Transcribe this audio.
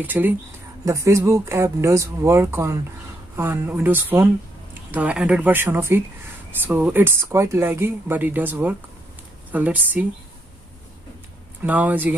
Actually, the Facebook app does work on Windows Phone, the Android version of it. So it's quite laggy, but it does work. So let's see. Now as you can